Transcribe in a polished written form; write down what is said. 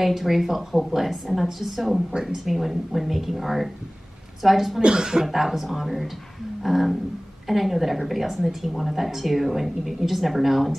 To where you felt hopeless, and that's just so important to me when making art. So I just wanted to make sure that that was honored. And I know that everybody else on the team wanted that too, and you just never know.